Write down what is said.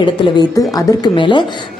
இடத்துல வைத்து அதற்கு மேல